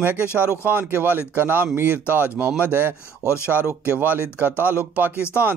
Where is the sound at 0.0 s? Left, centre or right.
Right.